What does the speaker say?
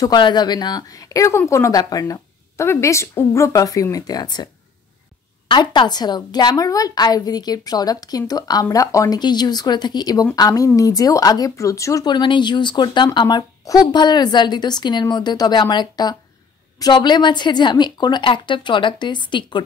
করা যাবে না, এরকম কোনো ব্যাপার না। তবে বেশ উগ্র পারফিউম এতে আছে। আর তাছাড়াও গ্ল্যামার ওয়ার্ল্ড আয়ুর্বেদিকের প্রোডাক্ট কিন্তু আমরা অনেকেই ইউজ করে থাকি এবং আমি নিজেও আগে প্রচুর পরিমাণে ইউজ করতাম। আমার খুব ভালো রেজাল্ট দিত স্কিনের মধ্যে। তবে আমার একটা প্রবলেম আছে যে আমি কোনো একটা প্রোডাক্টে স্টিক করতে